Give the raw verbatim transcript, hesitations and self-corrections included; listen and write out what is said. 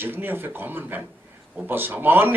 Journey of a common man. ಒಬ್ಬ ಸಾಮಾನ್ಯ.